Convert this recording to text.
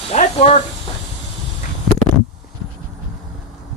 That worked.